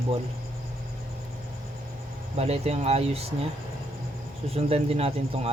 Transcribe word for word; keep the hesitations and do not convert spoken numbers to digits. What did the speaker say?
Bale, ito yung ayos niya. Susundan din natin tong.